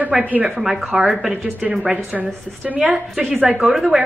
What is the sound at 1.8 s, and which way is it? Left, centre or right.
A woman's voice, right.